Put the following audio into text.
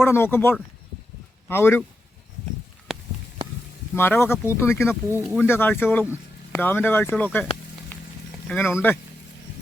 കൂടെ നോക്കുമ്പോൾ ആ ഒരു മരമൊക്കെ പൂത്തു നിൽക്കുന്ന പൂവിന്റെ കാഴ്ചകളും ഡാമിന്റെ കാഴ്ചകളൊക്കെ എങ്ങനെ ഉണ്ട്.